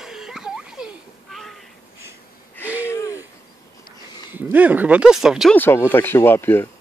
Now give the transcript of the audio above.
Nie wiem, chyba dostał w dziąsła, bo tak się łapie.